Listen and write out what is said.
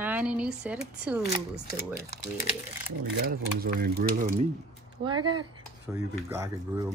Shiny new set of tools to work with. Oh, you got it for me so I can grill her meat. Where I got it? So I could grill.